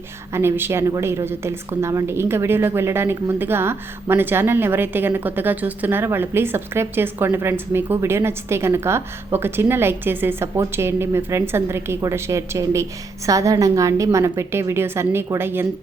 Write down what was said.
అనే విషయాన్ని కూడా ఈరోజు తెలుసుకుందామండి. ఇంకా వీడియోలోకి వెళ్ళడానికి ముందుగా మన ఛానల్ని ఎవరైతే కనుక కొత్తగా చూస్తున్నారో వాళ్ళు ప్లీజ్ సబ్స్క్రైబ్ చేసుకోండి ఫ్రెండ్స్. మీకు వీడియో నచ్చితే కనుక ఒక చిన్న లైక్ చేసి సపోర్ట్ చేయండి. మీ ఫ్రెండ్స్ అందరికీ కూడా షేర్ చేయండి. సాధారణంగా అండి మనం పెట్టే వీడియోస్ అన్నీ కూడా ఎంత